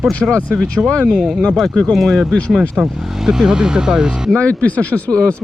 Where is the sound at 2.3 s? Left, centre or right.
Left.